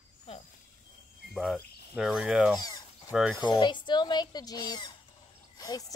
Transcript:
Oh. But there we go. Very cool. So they still make the Jeep. They